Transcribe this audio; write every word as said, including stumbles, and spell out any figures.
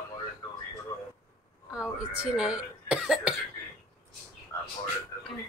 ଆଉ କିଛି ନାହିଁ।